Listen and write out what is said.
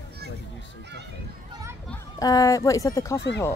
Where did you see coffee? Well, it said the coffee hut.